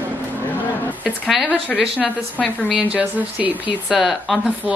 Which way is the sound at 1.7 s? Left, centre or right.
Centre.